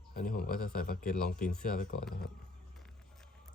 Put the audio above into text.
อันนี้ผมก็จะใส่ปลั๊กเกตรองตีนเสื้อไปก่อนนะครับ